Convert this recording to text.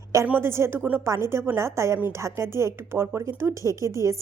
এর মধ্যে যেহেতু কোনো পানি দেবো না, তাই আমি ঢাকনা দিয়ে একটু পরপর কিন্তু ঢেকে দিয়েছি।